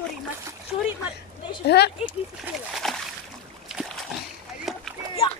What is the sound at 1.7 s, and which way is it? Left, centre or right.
Speech, left.